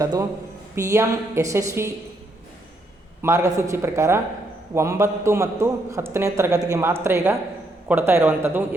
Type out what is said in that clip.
ಅದು PM ಯಶಸ್ವಿ ಮಾರ್ಗಸೂಚಿ ಪ್ರಕಾರ 9 ಮತ್ತು 10ನೇ ತರಗತಿಗೆ ಮಾತ್ರ ಈಗ ಕೊಡ್ತಾ ಇರುವಂಥದ್ದು.